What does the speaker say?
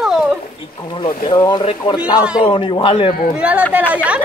Y como los dedos son recortados, todos son iguales, po. Mira los de la Diana.